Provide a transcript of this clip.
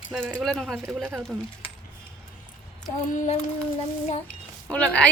এগুলো নোহার, এগুলো খাও তুমি। ওগুলো।